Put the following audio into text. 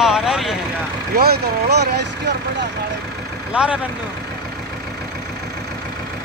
रह रही है। यो तो रोलो रे इसकी और बड़ा साले। ला रे बंदू।